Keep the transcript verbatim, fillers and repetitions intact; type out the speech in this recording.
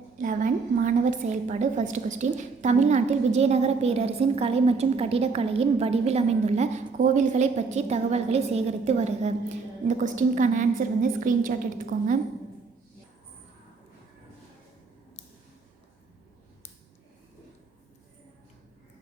Eleven மாணவர் செயல்பாடு. First question, தமிழ்நாட்டில் விஜயநகர பேரரசின் கலை மற்றும் கட்டிடக்கலையின் வடிவில் அமைந்துள்ள கோவில்களை பற்றி தகவல்களை சேகரித்து வருக. இந்த கொஸ்டினுக்கான ஆன்சர் வந்து ஸ்க்ரீன்ஷாட் எடுத்துக்கோங்க.